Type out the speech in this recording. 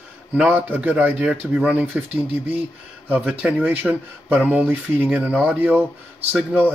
Not a good idea to be running 15 dB of attenuation, but I'm only feeding in an audio signal.